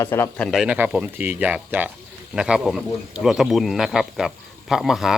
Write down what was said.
สำหรับท่านใดนะครับ ผมที่อยากจะนะครับผมร่วมทำบุญนะครับกับพระมหา